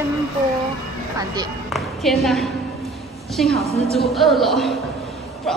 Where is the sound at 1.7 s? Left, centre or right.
Centre.